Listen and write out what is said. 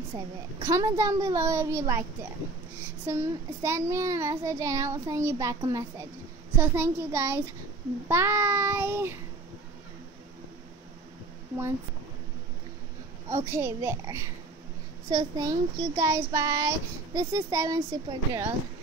Save it. Comment down below if you liked it. So send me a message and I will send you back a message. So thank you guys. Bye. Once. Okay, there. So thank you guys. Bye. This is 7 Super Girls.